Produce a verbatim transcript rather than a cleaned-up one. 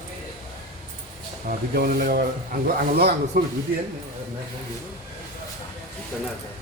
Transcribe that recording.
হ্যাঁ, বিজ্ঞাপনের লাগে আবার আঙ্গুল আঙুল আঙুল ছবি দিয়ে না।